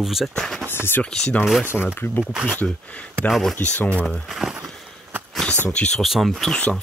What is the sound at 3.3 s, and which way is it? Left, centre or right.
Speech, centre.